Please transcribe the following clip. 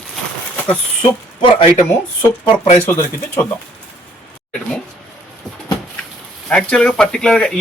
ఒక super item super price లో దొరికింది, చూద్దాం. ఐటము యాక్చువల్గా పర్టికులర్గా.